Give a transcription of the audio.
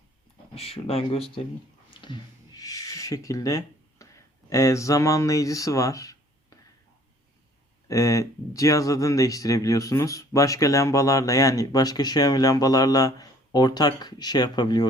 Şuradan göstereyim. Şu şekilde zamanlayıcısı var. Cihaz adını değiştirebiliyorsunuz. Başka lambalarla, yani başka Xiaomi lambalarla ortak şey yapabiliyorsunuz.